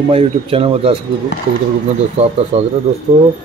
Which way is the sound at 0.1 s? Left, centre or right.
Right.